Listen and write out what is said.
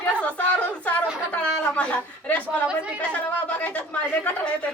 केस सारून सारून कटाळा आला मला. रेशमाला म्हणते, कशाला बा बघायच्यात, माझ्या कटाळा येतोय.